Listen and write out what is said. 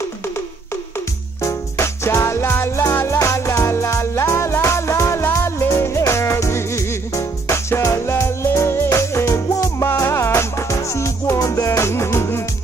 Cha la la la la la la la la la la. Cha la la, woman, she wonder.